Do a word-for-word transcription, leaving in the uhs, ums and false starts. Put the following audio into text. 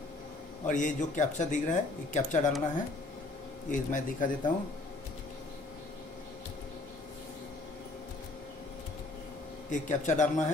और ये जो कैप्चा दिख रहा है ये कैप्चा डालना है, ये मैं दिखा देता हूँ, ये कैप्चा डालना है।